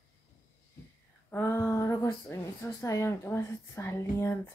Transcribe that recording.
როგორც წვიმის დროს და აი ამიტომ ასე ძალიან.